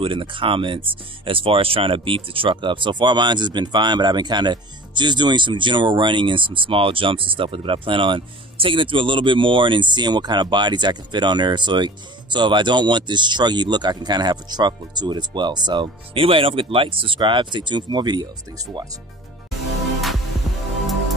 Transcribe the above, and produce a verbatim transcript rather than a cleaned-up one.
It in the comments as far as trying to beef the truck up. So far, mine's has been fine, but I've been kind of just doing some general running and some small jumps and stuff with it. But I plan on taking it through a little bit more and then seeing what kind of bodies I can fit on there. So, it, so if I don't want this truggy look, I can kind of have a truck look to it as well. So anyway, don't forget to like, subscribe, stay tuned for more videos. Thanks for watching.